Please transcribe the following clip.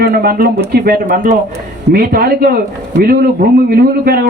మండలం బుచ్చయ్యపేట మండలం మీ తాలూకు విలువలు, భూమి విలువలు పెరగ.